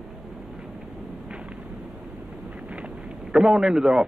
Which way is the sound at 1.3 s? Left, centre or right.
Right.